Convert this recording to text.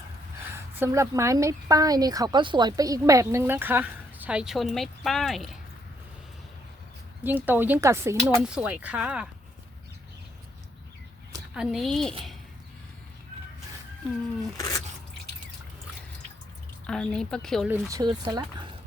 สำหรับไม้ไม่ป้ายนี่เขาก็สวยไปอีกแบบหนึ่งนะคะชายชนไม่ป้าย ยิ่งโตยิ่งกัดสีนวลสวยค่ะ อันนี้ ป้าเขียวลืมชื่อซะละ